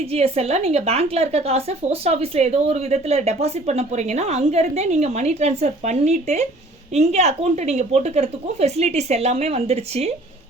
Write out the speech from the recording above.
எல்லாம் நீங்கள் பேங்க்கில் இருக்க காசை போஸ்ட் ஆஃபீஸில் ஏதோ ஒரு விதத்தில் டெபாசிட் பண்ண போகிறீங்கன்னா அங்கேருந்தே நீங்கள் மணி ட்ரான்ஸ்ஃபர் பண்ணிவிட்டு இங்கே அக்கௌண்ட்டு நீங்கள் போட்டுக்கிறதுக்கும் ஃபெசிலிட்டிஸ் எல்லாமே வந்துருச்சு.